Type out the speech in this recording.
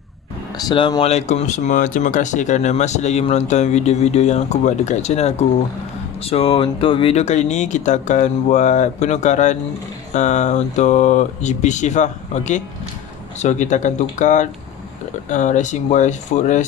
Assalamualaikum semua. Terima kasih kerana masih lagi menonton video-video yang aku buat dekat channel aku. So untuk video kali ni kita akan buat penukaran untuk GP Shift lah. Okay. So kita akan tukar Racing Boys footrest.